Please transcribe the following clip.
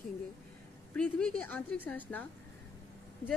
देखेंगे। पृथ्वी की आंतरिक संरचना।